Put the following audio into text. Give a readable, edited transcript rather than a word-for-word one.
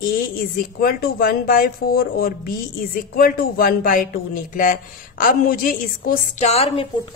A is equal to 1/4 और B is equal to 1/2 निकला है। अब मुझे इसको स्टार में पुट।